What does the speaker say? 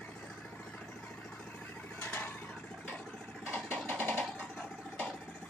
(no speech)